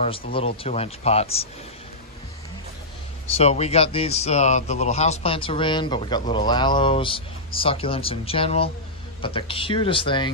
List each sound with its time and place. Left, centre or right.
0.0 s speech: left
3.3 s speech: left